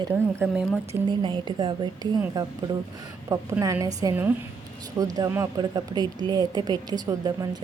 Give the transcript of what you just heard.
ఇంకా మేము వచ్చింది నైట్ కాబట్టి ఇంకా అప్పుడు పప్పు నానేసాను. చూద్దాము అప్పటికప్పుడు ఇడ్లీ అయితే పెట్టి చూద్దామని.